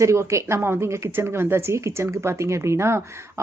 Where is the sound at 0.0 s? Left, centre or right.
Right.